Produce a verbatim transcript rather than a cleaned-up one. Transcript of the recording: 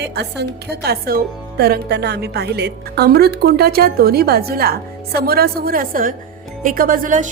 असंख्य कासव तरंगताना आम्ही पाहिलेत. अमृतकुंडाच्या दोन्ही बाजूला समोरासमोर असं एका बाजूला.